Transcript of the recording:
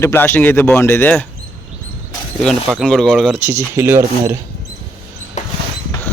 Plastering అయితే బాగుండేది. ఇదిగోండి పక్కన కూడా గోడ కడుతు ఇల్లు కడుతున్నారు.